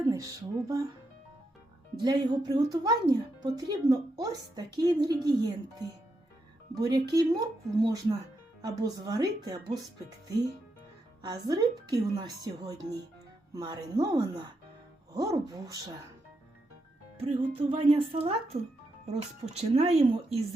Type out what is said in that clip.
Не шуба. Для його приготування потрібно ось такі інгредієнти. Буряки й моркву можна або зварити, або спекти. А з рибки у нас сьогодні маринована горбуша. Приготування салату розпочинаємо із